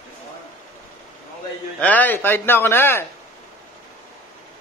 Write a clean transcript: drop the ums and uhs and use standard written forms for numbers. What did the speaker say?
এই ফাইট না ওখানে।